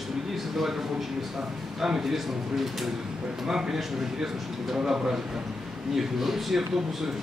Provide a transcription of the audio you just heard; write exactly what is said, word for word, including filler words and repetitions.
Людей, создавать рабочие места. Нам интересно в Украине производить. Поэтому нам, конечно же, интересно, чтобы города брали там не в Беларуси автобусы.